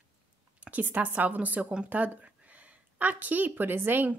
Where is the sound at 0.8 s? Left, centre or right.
Right.